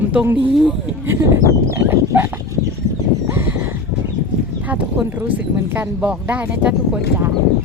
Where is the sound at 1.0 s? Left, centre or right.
Right.